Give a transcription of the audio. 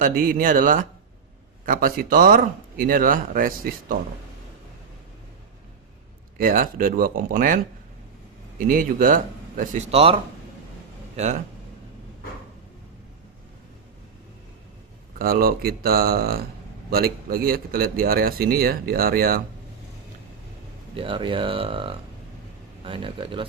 Tadi ini adalah kapasitor, ini adalah resistor. Oke ya, sudah dua komponen. Ini juga resistor ya. Kalau kita balik lagi ya, kita lihat di area sini ya, di area, nah ini agak jelas.